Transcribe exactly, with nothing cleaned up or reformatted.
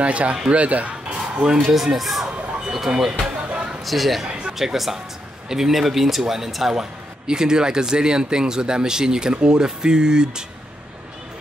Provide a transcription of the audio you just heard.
奶茶，热的。We're in business. It can work. 谢谢。Check this out. If you've never been to one in Taiwan, you can do like a zillion things with that machine. You can order food.